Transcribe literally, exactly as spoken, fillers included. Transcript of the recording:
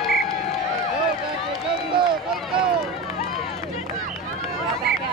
Go, go, go, go, go, go.